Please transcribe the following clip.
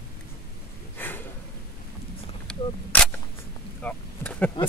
Un